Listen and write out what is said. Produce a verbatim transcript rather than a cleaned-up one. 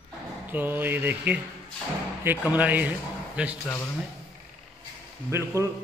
तो ये देखिए एक कमरा ये है जस्ट बराबर में, बिल्कुल।